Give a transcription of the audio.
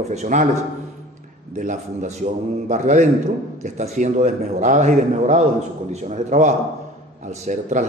Profesionales de la Fundación Barrio Adentro, que están siendo desmejoradas y desmejorados en sus condiciones de trabajo, al ser trasladados.